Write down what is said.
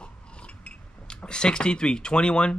63, 21.